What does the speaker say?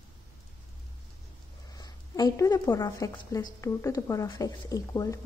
8 to the power of x plus 2 to the power of x equals.